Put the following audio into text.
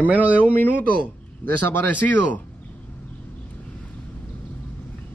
En menos de un minuto, desaparecido.